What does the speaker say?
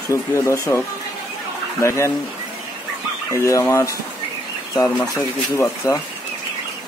সুপ্রিয় দর্শক, দেখেন এই যে আমার 4 মাসের কিছু বাচ্চা।